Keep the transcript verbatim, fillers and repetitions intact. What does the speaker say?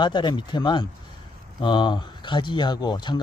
아다리 밑에만 어, 가지하고 장가.